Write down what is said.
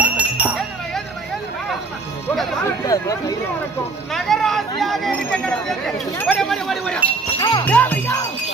மகராசியாக இருக்க கடவுள். ஓடி ஓடி ஓடி ஓடி.